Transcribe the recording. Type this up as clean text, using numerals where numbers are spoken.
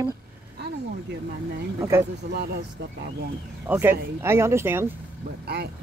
I don't want to give my name because there's a lot of stuff I won't say. I understand. But I.